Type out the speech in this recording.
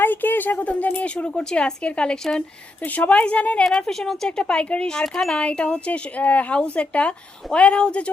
সবাইকে স্বাগতম জানিয়ে শুরু করছি আজকের কালেকশন। তো সবাই জানেন এনআর ফ্যাশন হচ্ছে একটা পাইকারি কারখানা, এটা হচ্ছে হাউস, একটা ওয়্যার হাউসে।